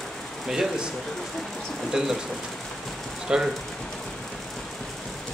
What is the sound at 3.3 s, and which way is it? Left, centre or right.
Speech, centre.